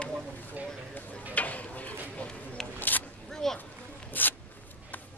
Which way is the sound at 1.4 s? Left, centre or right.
Left.